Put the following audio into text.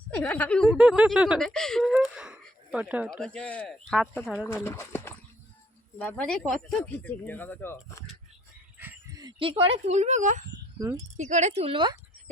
এবার আমি উঠবো কি করে? ওঠো ওঠো, হাতটা ধরো নাহলে। বাবারে কত ভিজে গেল। কি করে তুলবো গো? হুম? কি করে তুলবো?